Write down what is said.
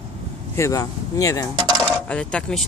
Chyba, nie wiem, ale tak myślę.